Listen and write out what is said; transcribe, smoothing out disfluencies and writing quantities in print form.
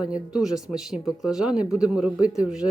Дуже смачні баклажани. Будемо робити вже.